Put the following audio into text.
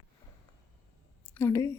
ನೋಡಿ.